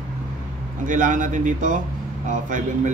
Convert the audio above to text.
Ang kailangan natin dito, 5 ml.